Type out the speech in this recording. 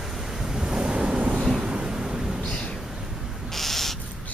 (no speech)